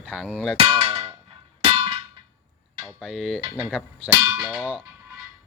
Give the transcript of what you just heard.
ถังแล้วก็ เอาไปนั่นครับใส่สิบล้อ